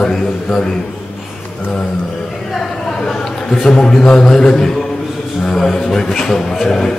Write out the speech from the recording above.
Oddali to, co mogli najlepiej z mojego sztabu, czyli moich.